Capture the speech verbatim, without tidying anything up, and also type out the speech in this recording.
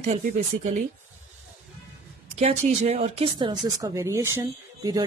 Enthalpy basically क्या चीज है और किस तरह से इसका वेरिएशन पीरियोडिक।